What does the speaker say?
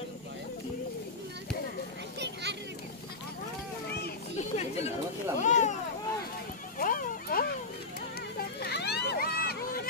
Benar mati lampu.